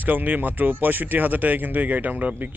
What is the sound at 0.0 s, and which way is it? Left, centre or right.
Speech, right.